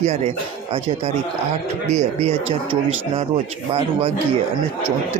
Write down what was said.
ત્યારે આજે તારીખ 8/2/2024ના રોજ 12 વાગ્યે અને 34.